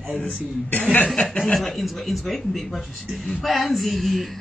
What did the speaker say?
Inzwa, inzwa, inzwai kumberi kwacho. Kwayanzi.